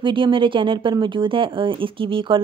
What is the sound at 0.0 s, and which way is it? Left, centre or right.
Speech, right.